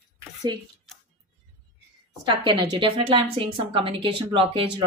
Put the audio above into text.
See, stuck energy. Definitely I'm seeing some communication blockage,